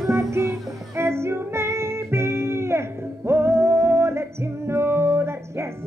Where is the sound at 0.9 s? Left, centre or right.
Right.